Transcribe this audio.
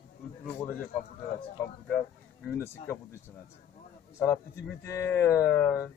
উইপ্রো বলে যে কম্পিউটার আছে, কম্পিউটার বিভিন্ন শিক্ষা প্রতিষ্ঠান আছে সারা পৃথিবীতে।